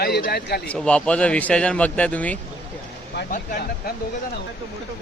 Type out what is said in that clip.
So बाप्पाचं विसर्जन बघताय तुम्ही.